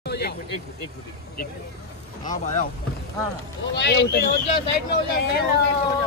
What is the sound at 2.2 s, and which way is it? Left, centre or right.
Speech, left.